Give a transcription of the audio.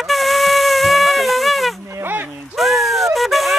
Landscapers were nailing landscapers.